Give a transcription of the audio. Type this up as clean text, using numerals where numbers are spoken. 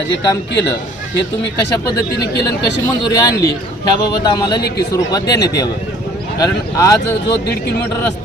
जे काम केलं हे तुम्ही कशा पद्धतीने केलं आणि कशी मंजुरी आणली ह्याबाबत आम्हाला लेखी स्वरूपात देण्यात यावं. कारण आज जो 1.5 किलोमीटर रस्ता.